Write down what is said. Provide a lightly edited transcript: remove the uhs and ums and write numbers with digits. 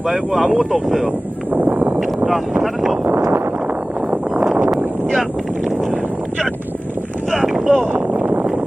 말고 아무것도 없어요. 자, 다른 거. 야, 야, 아, 어.